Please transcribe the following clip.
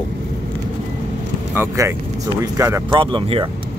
Okay, so we've got a problem here.